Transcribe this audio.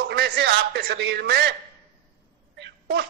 रोकने से आपके शरीर में उस